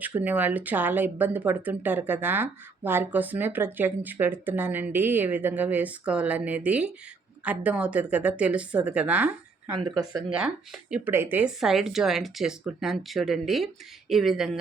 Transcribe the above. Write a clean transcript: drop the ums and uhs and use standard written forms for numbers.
నేర్చుకునే వాళ్ళు చాలా ఇబ్బంది పడుతుంటారు కదా, వారి కోసమే ప్రత్యేకించి పెడుతున్నానండి. ఏ విధంగా వేసుకోవాలనేది అర్థమవుతుంది కదా, తెలుస్తుంది కదా, అందుకోసంగా ఇప్పుడైతే సైడ్ జాయింట్ చేసుకుంటున్నాను చూడండి ఈ విధంగా.